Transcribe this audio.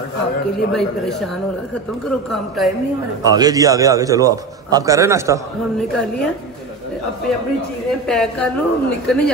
आपके लिए भाई परेशान हो रहा है, खत्म करो काम, टाइम नहीं हमारे। आगे जी, आगे आगे चलो। आप कर रहे हैं नाश्ता? हमने कर लिया, अपनी अपनी चीजें पैक कर लो, निकलने।